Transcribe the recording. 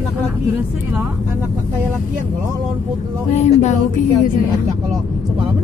Anak laki, anak kayak lakian kalau lawan put lawan Mbak Uki gitu ya. Kalau semalam.